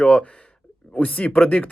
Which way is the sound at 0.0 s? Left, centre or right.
Left.